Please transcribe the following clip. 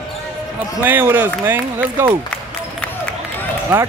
Stop playing with us, man. Let's go. Lock.